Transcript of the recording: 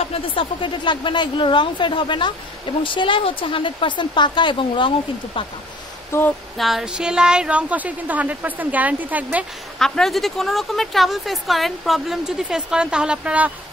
আপনাদের সাফোকেটেড লাগবে না, এগুলো রং ফেড হবে না এবং সেলাই হচ্ছে 100% পাকা এবং রঙও কিন্তু পাকা। তো সেলাই রং কষের কিন্তু 100% গ্যারান্টি থাকবে। আপনারা যদি কোনো রকমের ট্রাবল ফেস করেন, প্রবলেম যদি ফেস করেন, তাহলে আপনারা